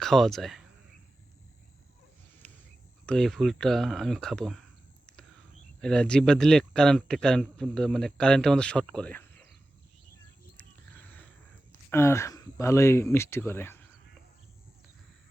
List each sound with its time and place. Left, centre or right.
0.0 s speech: centre
2.4 s a sound: centre
3.1 s speech: centre
5.8 s speech: centre
10.6 s a sound: centre
11.7 s speech: centre